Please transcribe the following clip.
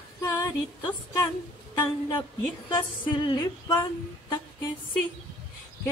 Pajaritos cantan, la vieja se levanta, que sí.